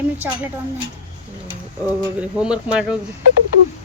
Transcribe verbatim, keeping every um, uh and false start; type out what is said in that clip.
Chocolate ಒಂದು. ಹೋಗೋಗ್ರಿ, homework ಮಾಡಿ ಹೋಗ್ರಿ.